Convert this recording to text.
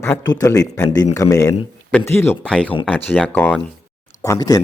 พรรคทุจริตแผ่นดินเขมร เป็นที่หลบภัยของอาชญากร ความคิดเห็น